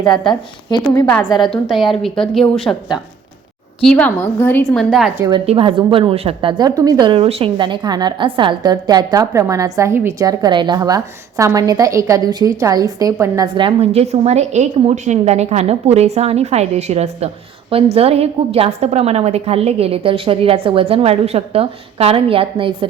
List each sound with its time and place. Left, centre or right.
0.0 s a woman's voice: centre
1.5 s a woman's voice: centre
5.1 s a woman's voice: centre